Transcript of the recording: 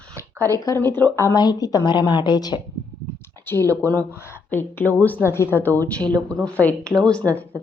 ખરેખર મિત્રો, આ માહિતી તમારા માટે છે. જે લોકોનો વેટ લોસ નથી થતો, જે લોકોનો ફેટ લોસ નથી થતો.